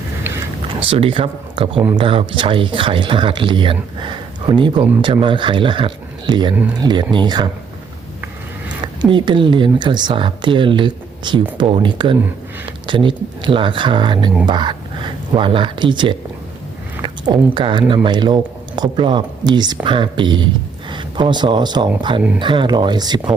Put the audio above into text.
สวัสดีครับกับผมดาวพิชัยไขรหัสเหรียญ วันนี้ผมจะมาไขรหัสเหรียญเหรียญนี้ครับ นี่เป็นเหรียญกระสาบที่ระลึกคิวโปนิเกิล ชนิดราคา 1 บาท วาระที่ 7 องค์การอนามัยโลกครบรอบ 25 ปี พศ 2516